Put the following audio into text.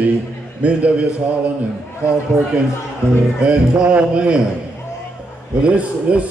Me and W.S. Holland and Carl Perkins and Carl Mann. But this